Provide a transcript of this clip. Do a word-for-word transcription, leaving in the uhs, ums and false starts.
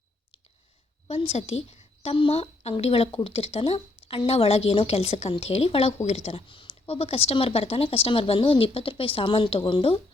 ಒಂದು ಸತಿ ತಮ್ಮ ಅಂಗಡಿ ಒಳಗೆ ಕೂಡ್ತಿರ್ತಾನೆ, ಅಣ್ಣ ಒಳಗೇನೋ ಕೆಲ್ಸಕ್ಕೆ ಅಂಥೇಳಿ ಒಳಗೆ ಹೋಗಿರ್ತಾನೆ. ಒಬ್ಬ ಕಸ್ಟಮರ್ ಬರ್ತಾನೆ. ಕಸ್ಟಮರ್ ಬಂದು ಒಂದು ಇಪ್ಪತ್ತು ರೂಪಾಯಿ ಸಾಮಾನು ತೊಗೊಂಡು.